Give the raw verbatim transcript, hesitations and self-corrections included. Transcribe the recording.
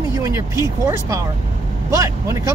You in your peak horsepower. But when it comes